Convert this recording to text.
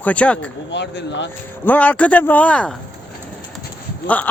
Kaçak. Bu Mardin lan. Lan arka tepe ha.